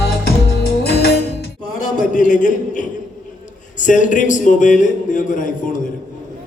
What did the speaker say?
പാടാൻ പറ്റിയില്ലെങ്കിൽ cell dreams mobile നിങ്ങൾക്കൊരു ഐഫോൺ തരും.